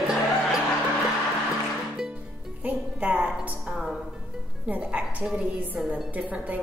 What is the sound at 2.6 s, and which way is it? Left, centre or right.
Music, centre.